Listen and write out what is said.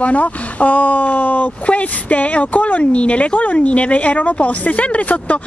Queste colonnine, le colonnine erano poste sempre sotto